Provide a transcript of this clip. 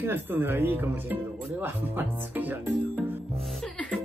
きな人にはいいかもしれんけど、俺はあんまり好きじゃねえな。